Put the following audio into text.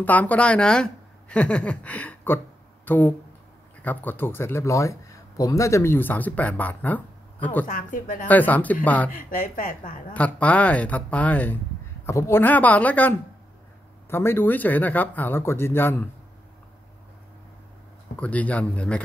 ตามก็ได้นะ กดถูกนะครับ กดถูกเสร็จเรียบร้อย ผมน่าจะมีอยู่ 38 บาทนะแล้วกด 30ไปแล้ว ได้ 30 บาท เหลือ8 บาทแล้ว ถัดไป ถัดไปอ่ะผมโอน 5 บาทแล้วกันทำให้ดูเฉยๆนะครับแล้วกดยืนยัน กดยืนยันเห็นไหม